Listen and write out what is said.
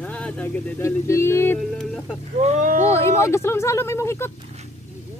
Ah, dagat dali. Hikit. Oh, imo gasalom-salom imong hikot.